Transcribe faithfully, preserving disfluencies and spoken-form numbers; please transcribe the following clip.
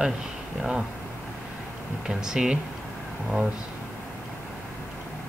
Yeah, you can see how.